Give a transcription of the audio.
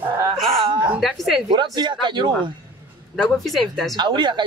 Ndafise invitation. Uravyihakanye, urumva? Ndagufise invitation. Ah, urihakanye.